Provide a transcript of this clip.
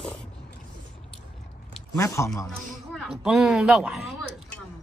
买胖壮的。甭老歪。